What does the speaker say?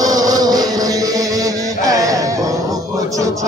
तेरे ऐबों को छुपा।